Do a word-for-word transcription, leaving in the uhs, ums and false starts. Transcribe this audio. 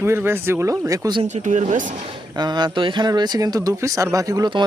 টুয়ের base যেগুলো একুশ ইঞ্চি টুয়ের base, তো এখানে রয়েছে কিন্তু দু পিস, আর বাকিগুলো তোমার।